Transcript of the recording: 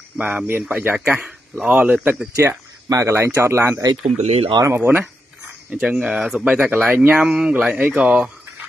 បាទមានបរិយាកាសល្អលើទឹកត្រជាក់បាទកន្លែងចតឡានអីធំទូលាយល្អណាស់បងប្អូនណា។អញ្ចឹងសូម្បីតែកន្លែងញ៉ាំកន្លែងអីក៏